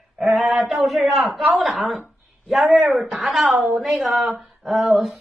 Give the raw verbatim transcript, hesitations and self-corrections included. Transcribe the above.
呃，都是啊高档，要是达到那个呃。